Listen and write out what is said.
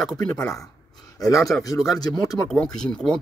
Copine n'est pas là. Elle entre dans la cuisine. Le gars dit, montre-moi comment on cuisine, comment.